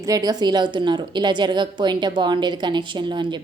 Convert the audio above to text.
రిగ్రెట్గా feel అవుతున్నారు, ఇలా జరగకపోయింటే బాగుండేది కనెక్షన్లో అని చెప్పి.